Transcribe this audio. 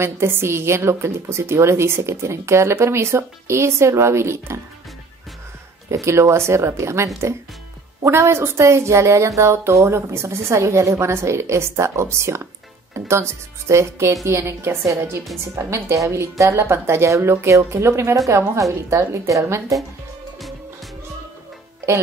Siguen lo que el dispositivo les dice que tienen que darle permiso y se lo habilitan. Yo aquí lo voy a hacer rápidamente. Una vez ustedes ya le hayan dado todos los permisos necesarios, ya les van a salir esta opción. Entonces, ¿ustedes qué tienen que hacer allí principalmente? Habilitar la pantalla de bloqueo, que es lo primero que vamos a habilitar literalmente. En